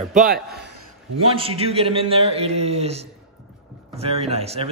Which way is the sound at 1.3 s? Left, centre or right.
Centre.